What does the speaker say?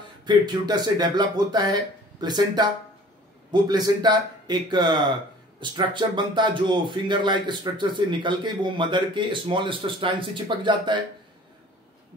फिर फ्यूटस से डेवलप होता है प्लेसेंटा। वो प्लेसेंटा एक स्ट्रक्चर बनता है जो finger like structure से निकल के वो मदर के स्मॉल इंटेस्टाइन से चिपक जाता है।